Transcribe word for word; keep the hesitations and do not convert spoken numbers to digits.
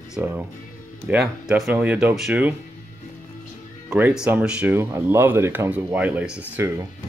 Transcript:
So yeah, definitely a dope shoe. Great summer shoe. I love that it comes with white laces too.